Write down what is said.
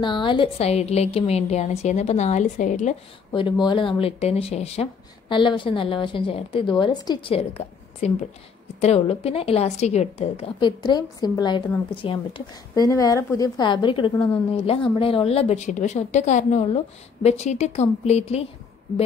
നാല് സൈഡിലേക്കും വേണ്ടിയാണ് ചെയ്യുന്നത്. അപ്പോൾ നാല് സൈഡിൽ ഒരുപോലെ നമ്മൾ ഇട്ടതിന് ശേഷം നല്ല വശം നല്ല വശം ചേർത്ത് ഇതുപോലെ സ്റ്റിച്ച് ചെയ്തെടുക്കുക. സിമ്പിൾ, ഇത്രയേ ഉള്ളൂ. പിന്നെ ഇലാസ്റ്റിക് എടുത്തെടുക്കുക. അപ്പോൾ ഇത്രയും സിമ്പിളായിട്ട് നമുക്ക് ചെയ്യാൻ പറ്റും. അപ്പോൾ ഇതിന് വേറെ പുതിയ ഫാബ്രിക് എടുക്കണമെന്നൊന്നുമില്ല, നമ്മുടെ കയ്യിലുള്ള ബെഡ്ഷീറ്റ്. പക്ഷേ ഒറ്റ കാരണമേ ഉള്ളൂ, ബെഡ്ഷീറ്റ് കംപ്ലീറ്റ്ലി.